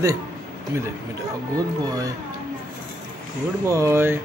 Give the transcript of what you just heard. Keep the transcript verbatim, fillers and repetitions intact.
They, me they, me they. Good boy, good boy.